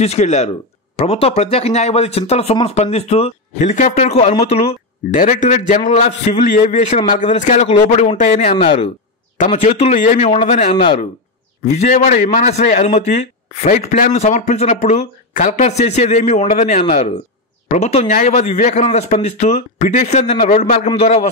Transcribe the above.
తీసుకెళ్లారు. ప్రభుత్వ ప్రత్యేక న్యాయవాది చింతల సుమన్ స్పందిస్తూ హెలికాప్టర్కు అనుమతులు Directorate General of Civil Aviation మార్గదర్శకాలకు లోబడి ఉంటాయని అన్నారు. తమ చేతుల్లో ఏమీ ఉండదని అన్నారు. విజయవాడ విమానాశ్రయ అనుమతి ఫ్లైట్ ప్లాన్ను సమర్పించినప్పుడు కలెక్టర్ చేసేదేమీ ఉండదని అన్నారు. ప్రభుత్వ న్యాయవాది వివేకానంద స్పందిస్తూ పిటిషనర్ నిన్న రోడ్డు మార్గం ద్వారా.